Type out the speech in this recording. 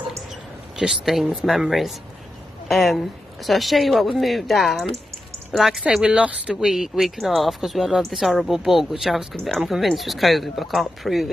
Just things, memories. So I'll show you what we've moved down. Like I say, we lost a week, week and a half, because we had this horrible bug, which I'm convinced was COVID, but I can't prove it.